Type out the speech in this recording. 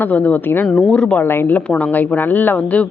அது வந்து பார்த்திங்கன்னா 100 ரூபாய் லைனில் போனாங்க. இப்போ நல்லா வந்து.